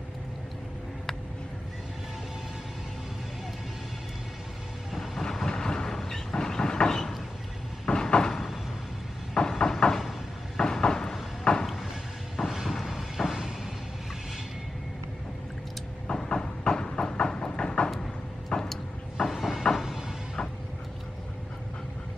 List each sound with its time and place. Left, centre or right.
5.2 s train: centre
7.8 s cupboard open or close: centre
8.3 s a sound: centre
11.6 s a sound: centre
13.2 s music: centre
16.1 s train: centre
18.7 s vehicle: centre
19.3 s a sound: centre
19.7 s music: centre